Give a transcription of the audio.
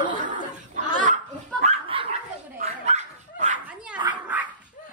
아, 오빠가 안 그래. 아니야.